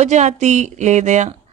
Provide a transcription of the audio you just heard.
జాతి లేదా.